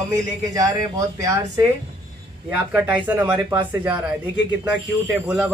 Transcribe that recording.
Mummy लेके जा रहे हैं बहुत प्यार से। ये आपका टाइसन हमारे पास से जा रहा है। देखिए कितना क्यूट है, भोला।